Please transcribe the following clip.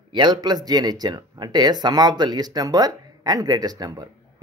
L plus J అని ఇచ్చాను. అంటే sum of the least number and greatest number.